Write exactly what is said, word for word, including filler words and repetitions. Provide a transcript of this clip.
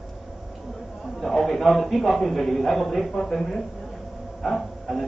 No, okay, now the tea coffee is ready. We'll have a break for ten minutes. Huh? And then.